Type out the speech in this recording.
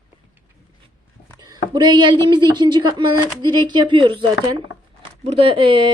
Buraya geldiğimizde ikinci katmanı direkt yapıyoruz zaten. Burada.